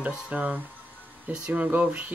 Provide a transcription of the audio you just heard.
Stone. Yes, you want to go over here.